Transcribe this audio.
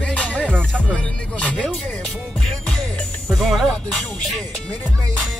Land on top of the hill? They're going up.